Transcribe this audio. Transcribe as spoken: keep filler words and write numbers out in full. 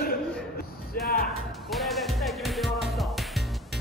じゃあこれ絶対決めてよ、ラスト。